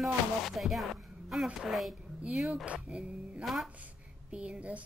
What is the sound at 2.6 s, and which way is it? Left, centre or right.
Speech, centre.